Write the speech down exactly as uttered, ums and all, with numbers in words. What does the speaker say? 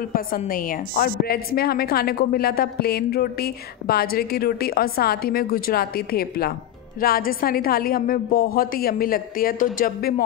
पसंद नहीं है। और ब्रेड्स में हमें खाने को मिला था प्लेन रोटी, बाजरे की रोटी और साथ ही में गुजराती थेपला। राजस्थानी थाली हमें बहुत ही यम्मी लगती है, तो जब भी।